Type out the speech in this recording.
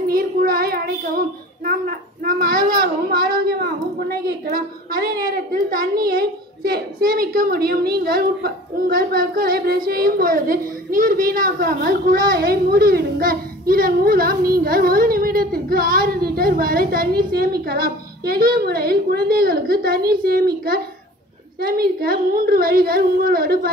நீர் குழாயை அடைக்கவும். நாம் அழகாகவும் ஆரோக்கியமாகவும் புன்னகைக்கலாம். அதே நேரத்தில் தண்ணியை சேமிக்க முடியும். நீங்கள் உங்கள் பற்களை பிரஷ் செய்யும் பொழுது நீர் வீணாக்காமல் குழாயை மூடிவிடுங்கள். இதன் மூலம் நீங்கள் ஒரு நிமிடத்திற்கு 6 லிட்டர் வரை தண்ணீர் சேமிக்கலாம். எளிய முறையில் குழந்தைகளுக்கு தண்ணீர் சேமிக்க 3 வழிகள் உங்களோடு.